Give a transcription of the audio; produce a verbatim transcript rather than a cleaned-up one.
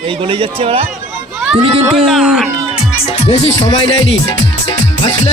এই গোলেই যাচ্ছে ওরা। তিনি কিন্তু বেশি সময় নেয়নি আসলে।